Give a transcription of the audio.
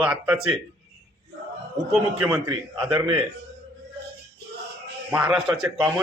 आत्ताचे उपमुख्यमंत्री आदरणीय महाराष्ट्राचे कॉमन.